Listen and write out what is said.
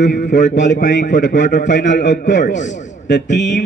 For qualifying for the quarterfinal, of course, the team.